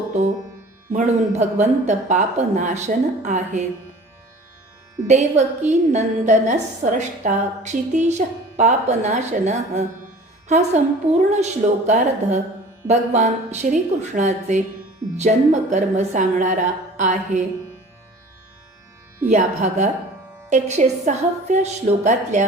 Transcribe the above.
होतो, म्हणून भगवंत पापनाशन आहेत. देवकी नंदन स्रष्टा क्षितीश पापनाशन हा संपूर्ण श्लोकार्ध भगवान श्रीकृष्णाचे जन्मकर्म सांगणारा आहे. या भागात 106व्या श्लोकातल्या.